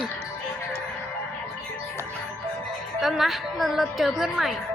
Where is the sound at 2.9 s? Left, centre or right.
Centre.